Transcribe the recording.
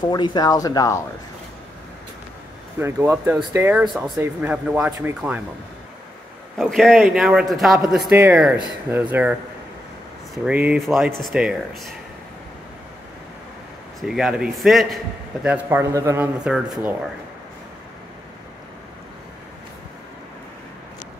$40,000. I'm going to go up those stairs. I'll save from having to watch me climb them. Okay, now we're at the top of the stairs. Those are 3 flights of stairs. So you got to be fit, but that's part of living on the third floor.